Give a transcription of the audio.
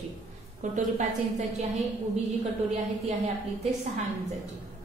कटोरी 5 इंचाची आहे, उभी जी कटोरी आहे ती आहे आपली इथे 6 इंचाची.